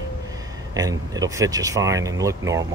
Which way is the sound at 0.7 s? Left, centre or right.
Centre.